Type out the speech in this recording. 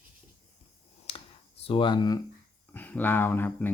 ส่วน ลาวนะครับ